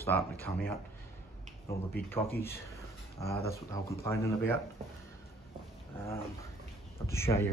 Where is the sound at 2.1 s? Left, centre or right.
Centre.